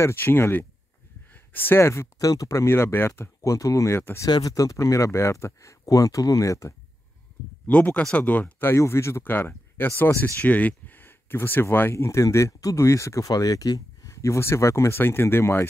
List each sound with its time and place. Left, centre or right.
0.0 s speech: left
4.3 s speech: left
7.6 s speech: centre
11.9 s speech: left